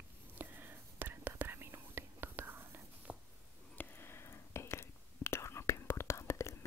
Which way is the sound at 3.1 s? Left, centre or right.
Centre.